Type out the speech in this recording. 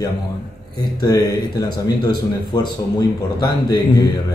Digamos, este lanzamiento es un esfuerzo muy importante que